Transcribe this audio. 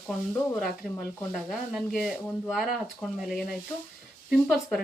ಕೊಂಡು ರಾತ್ರಿ ಮಲ್ಕೊಂಡಾಗ ನನಗೆ ಒಂದು ವಾರ ಹಚ್ಕೊಂಡ್ಮೇಲೆ ಏನಾಯಿತು, ಪಿಂಪಲ್ಸ್ ಬರೋಕ್ಕೆ.